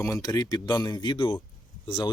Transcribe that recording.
Коментарі під даним відео.